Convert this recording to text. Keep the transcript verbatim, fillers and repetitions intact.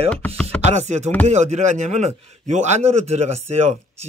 알았어요. 동전이 어디로 갔냐면은 요 안으로 들어갔어요.